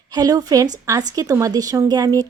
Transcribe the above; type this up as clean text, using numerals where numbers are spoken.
Hello friends, আজকে তোমাদের সঙ্গে আমি।